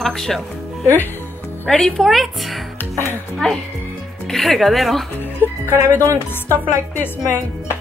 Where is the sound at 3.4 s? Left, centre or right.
Centre.